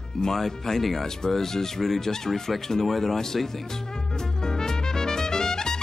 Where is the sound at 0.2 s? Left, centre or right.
Centre.